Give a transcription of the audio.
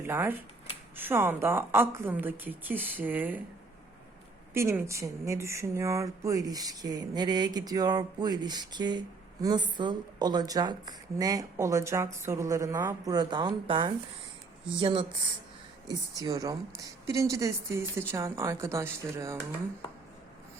Şu anda aklımdaki kişi benim için ne düşünüyor? Bu ilişki nereye gidiyor? Bu ilişki nasıl olacak? Ne olacak sorularına buradan ben yanıt istiyorum. Birinci desteği seçen arkadaşlarım.